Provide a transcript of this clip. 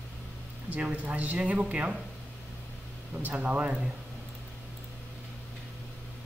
이제 여기서 다시 실행해 볼게요. 그럼 잘 나와야 돼요.